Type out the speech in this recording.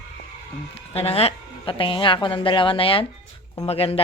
Kana nga, patingin nga ako ng dalawa na yan. Kung maganda.